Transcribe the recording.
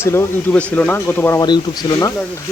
ছিল, ইউটিউবে ছিল না, গতবার আমার ইউটিউব ছিল না।